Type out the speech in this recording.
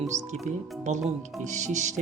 Gibi balon gibi şişti.